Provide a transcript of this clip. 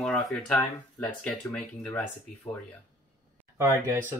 More of your time, let's get to making the recipe for you. Alright guys, so